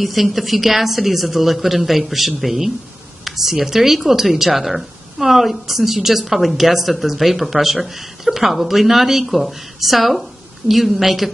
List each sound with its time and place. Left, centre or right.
0.0 s speech: centre